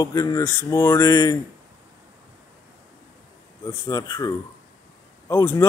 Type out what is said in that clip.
This morning. That's not true. I was not.